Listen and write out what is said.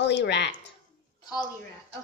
Poliwrath. Poliwrath.